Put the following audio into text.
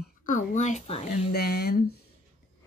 Oh, Wi-Fi. And then,